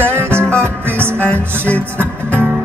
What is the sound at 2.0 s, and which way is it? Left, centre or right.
Music, right.